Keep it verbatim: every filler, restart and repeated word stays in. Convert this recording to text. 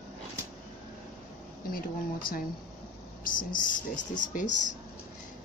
Let me do one more time since there's this space.